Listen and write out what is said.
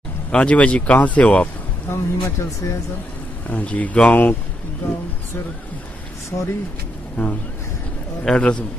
हाँ जी भाई जी, कहाँ से हो आप? हम हिमाचल से हैं सर। हाँ जी, गांव? गांव सर सॉरी। हाँ, एड्रेस।